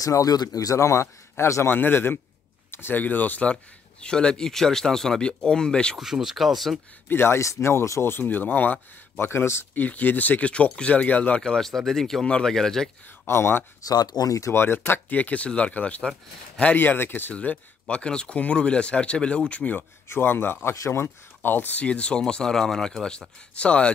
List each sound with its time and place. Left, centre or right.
0.0 s speech: left
0.7 s speech: left
3.0 s speech: left
4.0 s speech: centre
5.9 s speech: centre
7.1 s speech: left
8.1 s speech: left
9.8 s speech: left
11.4 s speech: centre
13.3 s speech: left
13.8 s speech: left
14.5 s speech: left
16.7 s speech: left
20.1 s speech: left; by 23.9 s centre